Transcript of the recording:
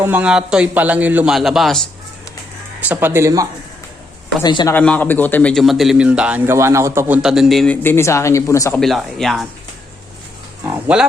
Mga toy pa lang yung lumalabas. Sa padilim. Pasensya na kayo mga kabigote, medyo madilim yung daan. Gawa na ako papunta dun din sa aking ipuno sa kabila. Yan. Oh, wala.